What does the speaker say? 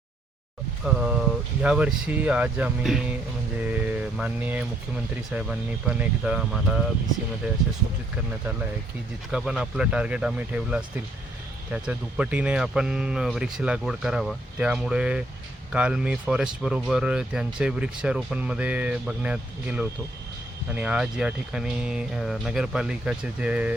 यावर्षी आज आम्ही म्हणजे माननीय मुख्यमंत्री साहेबांनी पण एकदा आम्हाला VCमध्ये असे सूचित करण्यात आलं आहे की जितका पण आपला टार्गेट आम्ही ठेवला असतील त्याच्या दुपटीने आपण वृक्ष लागवड करावा. त्यामुळे काल मी फॉरेस्टबरोबर त्यांचे वृक्षारोपणमध्ये बघण्यात गेलो होतो आणि आज या ठिकाणी नगरपालिकाचे जे.